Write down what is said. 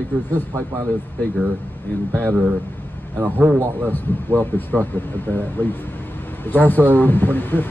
Acres. This pipeline is bigger and better and a whole lot less well constructed at least. There's also 25th.